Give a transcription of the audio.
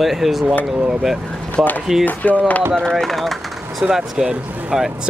His lung a little bit, but he's feeling a lot better right now, so that's good.